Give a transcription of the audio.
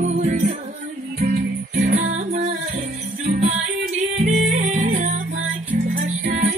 আমায় ডুবাইলি রে, আমায় ভাসাইলি।